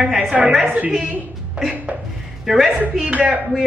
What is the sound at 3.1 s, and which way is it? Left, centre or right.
Speech, right.